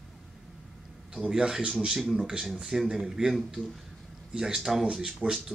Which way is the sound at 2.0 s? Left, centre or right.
Centre.